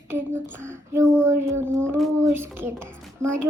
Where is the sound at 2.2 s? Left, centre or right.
Centre.